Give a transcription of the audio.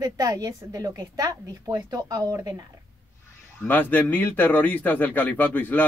Detalles de lo que está dispuesto a ordenar. Más de 1000 terroristas del Califato Islámico.